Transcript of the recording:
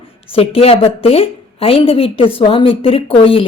செட்டியாபத்து 5 வீட்டு சுவாமி திருக்கோயில்.